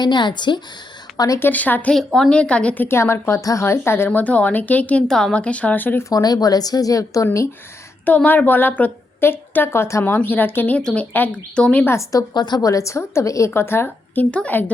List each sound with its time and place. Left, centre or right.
0.0 s a woman's voice: left
1.1 s speech: left
1.4 s a woman's voice: left
2.8 s a woman's voice: left
4.2 s a woman's voice: centre
5.0 s a woman's voice: centre; by 6.0 s left
6.0 s speech: left
8.0 s a woman's voice: centre
11.9 s a woman's voice: left
12.3 s a woman's voice: left
12.6 s a woman's voice: left; by 14.6 s centre